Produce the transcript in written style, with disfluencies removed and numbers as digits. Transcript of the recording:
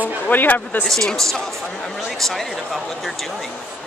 What do you have for this team? This team's tough. I'm really excited about what they're doing.